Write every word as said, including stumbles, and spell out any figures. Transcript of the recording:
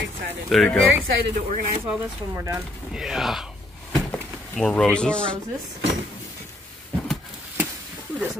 Excited. I'm There you go. Very excited to organize all this when we're done. Yeah. More roses. Okay, more roses. Ooh, this